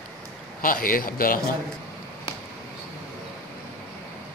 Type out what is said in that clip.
ها هي عبد الرحمن.